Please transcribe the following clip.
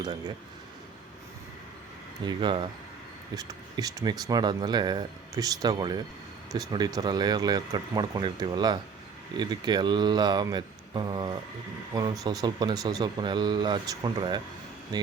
ಹೇಳ್ದಂಗೆ. ಈಗ ಇಷ್ಟು ಇಷ್ಟು ಮಿಕ್ಸ್ ಮಾಡಾದಮೇಲೆ ಫಿಶ್ ತಗೊಳ್ಳಿ. ಫಿಶ್ ನೋಡಿ, ಈ ಥರ layer layer cut ಮಾಡ್ಕೊಂಡಿರ್ತೀವಲ್ಲ, ಇದಕ್ಕೆ ಎಲ್ಲ ಒಂದೊಂದು ಸ್ವಲ್ಪ ಸ್ವಲ್ಪನೇ ಸ್ವಲ್ಪ ಸ್ವಲ್ಪನೇ ಎಲ್ಲ ಹಚ್ಕೊಂಡ್ರೆ.